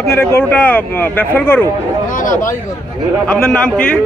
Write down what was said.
আপনার এই গরুটা ব্যবসার গরু? আপনার নাম কি?